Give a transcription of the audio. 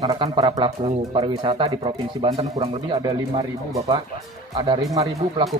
Rekan para pelaku pariwisata di Provinsi Banten kurang lebih ada 5.000 Bapak. Ada 5.000 pelaku.